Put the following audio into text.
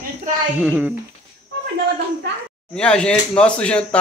Entra aí. A mãe dela dorme tarde. Minha gente, nosso jantar.